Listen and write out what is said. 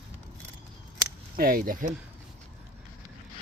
এই দেখেন।